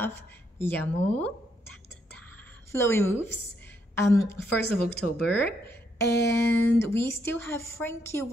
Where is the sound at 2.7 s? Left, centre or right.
Centre.